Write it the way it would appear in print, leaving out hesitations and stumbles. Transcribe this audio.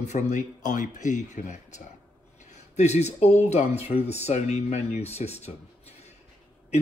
From the IP connector. This is all done through the Sony menu system.